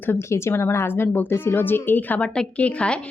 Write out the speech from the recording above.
খেয়েছি, মানে আমার হাজব্যান্ড বলতেছিল যে এই খাবারটা কে খায়।